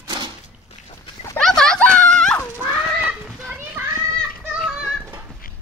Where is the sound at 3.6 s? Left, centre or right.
Right.